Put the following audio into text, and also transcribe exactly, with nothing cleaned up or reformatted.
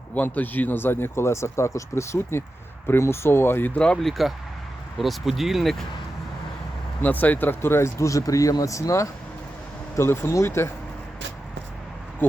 Вантажі на задніх колесах також присутні. Примусова гідравліка, розподільник. На цей тракторець дуже приємна ціна. Телефонуйте.